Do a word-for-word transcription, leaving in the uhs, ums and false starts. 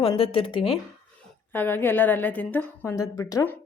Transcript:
ಒಂದೊತ್ತಿರ್ತೀವಿ. ಹಾಗಾಗಿ ಎಲ್ಲರೂ ಅಲ್ಲೇ ತಿಂದು ಒಂದೊತ್ತು ಬಿಟ್ಟರು.